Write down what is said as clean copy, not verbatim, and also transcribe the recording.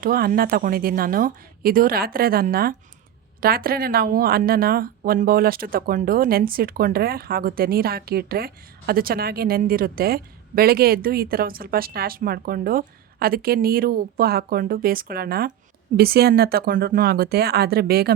ಅನ್ನ ತಗೊಂಡಿದ್ದೀನಿ ನಾನು. ಇದು ರಾತ್ರಿದ ಅನ್ನ. ರಾತ್ರಿನೇ ನಾವು ಅನ್ನನ ಒಂದು ಬೌಲಷ್ಟು ತಗೊಂಡು ನೆನೆಸಿಟ್ಕೊಂಡ್ರೆ ಆಗುತ್ತೆ. ನೀರು ಹಾಕಿ ಇಟ್ಟರೆ ಅದು ಚೆನ್ನಾಗಿ ನೆಂದಿರುತ್ತೆ. ಬೆಳಗ್ಗೆ ಎದ್ದು ಈ ಥರ ಒಂದು ಸ್ವಲ್ಪ ಸ್ನ್ಯಾಶ್ ಮಾಡಿಕೊಂಡು ಅದಕ್ಕೆ ನೀರು ಉಪ್ಪು ಹಾಕ್ಕೊಂಡು ಬೇಯಿಸ್ಕೊಳ್ಳೋಣ. ಬಿಸಿ ಅನ್ನ ತಗೊಂಡ್ರೂ ಆಗುತ್ತೆ, ಆದರೆ ಬೇಗ.